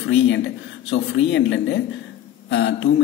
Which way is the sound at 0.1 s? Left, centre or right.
Left.